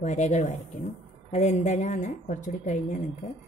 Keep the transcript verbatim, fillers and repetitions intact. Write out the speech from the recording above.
വരകൾ വരയ്ക്കുന്നു. അതെന്തിനാന്ന് കുറച്ചുകൂടി കഴിഞ്ഞാൽ നിങ്ങൾക്ക്.